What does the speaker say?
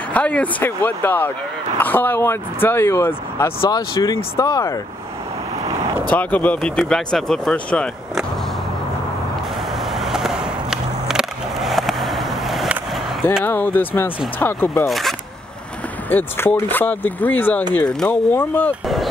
How are you going to say what dog? All I wanted to tell you was I saw a shooting star. Taco Bell if you do backside flip first try. Damn, I owe this man some Taco Bell. It's 45 degrees out here. No warm up?